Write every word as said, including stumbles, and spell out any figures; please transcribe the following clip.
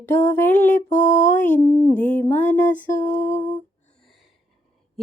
ఎటో వెళ్ళిపోయింది మనసు.